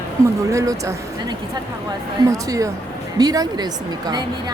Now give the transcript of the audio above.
어머 놀랄로자. 저는 기차 타고 왔어요. 어머 주여. 밀양이랬습니까? 네, 밀양.